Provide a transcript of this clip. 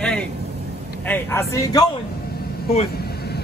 Hey, I see it going. Who is it?